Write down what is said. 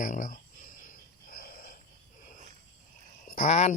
อย่างแล้ว ผ่าน